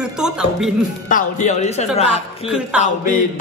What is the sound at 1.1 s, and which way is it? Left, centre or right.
A man's voice, left.